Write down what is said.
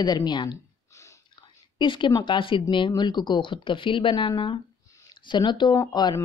दरमियान। इसके मकासिद में मुल्क को खुद कफ़ील बनाना, सनअतों और।